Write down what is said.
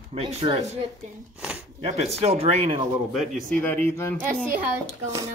Make sure it's dripping. Yep, it's still draining a little bit. You see that, Ethan? I see how it's going.